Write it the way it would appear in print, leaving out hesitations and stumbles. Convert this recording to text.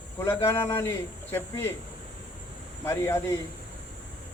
కులగణనని చెప్పి మరి అది.